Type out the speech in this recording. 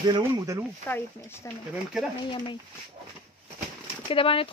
ده لون وده لون. طيب ماشي تمام. تمام كده. 100 100 كده بقى. ندخل.